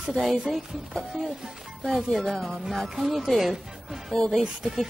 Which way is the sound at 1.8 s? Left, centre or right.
Centre.